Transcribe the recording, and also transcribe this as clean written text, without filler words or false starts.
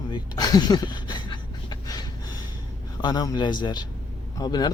Büyük ihtimal. Anam lazer. Abi nerede?